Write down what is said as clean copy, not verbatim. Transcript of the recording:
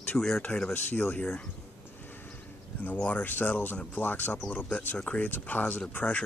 Too airtight of a seal here. And the water settles and it blocks up a little bit, so it creates a positive pressure.